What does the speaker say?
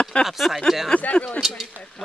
Upside down. Is that really 45?